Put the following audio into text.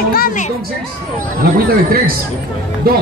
Entonces, a la cuenta de 3, 2.